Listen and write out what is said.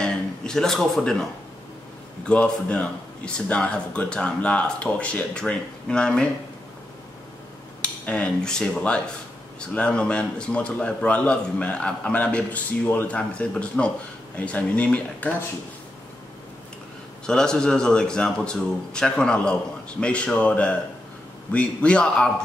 And you say, let's go for dinner. You go out for dinner. You sit down, have a good time, laugh, talk shit, drink. You know what I mean? And you save a life. You say, Lando, man, it's more to life, bro. I love you, man. I might not be able to see you all the time, but just know, anytime you need me, I got you. So that's just as an example to check on our loved ones. Make sure that we are our